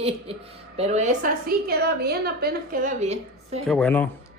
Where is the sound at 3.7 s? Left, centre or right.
Centre.